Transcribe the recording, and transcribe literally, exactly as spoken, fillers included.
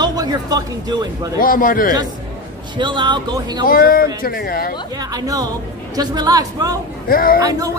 Know what you're fucking doing, brother. What am I doing? Just chill out. Go hang out with your I am friends. chilling out. Yeah, I know. Just relax, bro. Yeah. I know what.